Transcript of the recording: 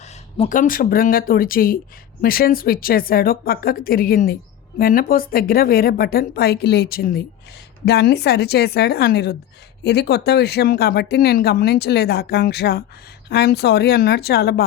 ముఖం శుభ్రంగా తుడిచి మిషన్ స్విచ్ చేశాడు. ఒక పక్కకు తిరిగింది. వెన్నపూస దగ్గర వేరే బటన్ పైకి లేచింది. దాన్ని సరిచేశాడు అనిరుద్. ఇది కొత్త విషయం కాబట్టి నేను గమనించలేదు ఆకాంక్ష. I'm sorry అన్నాడు చాలా.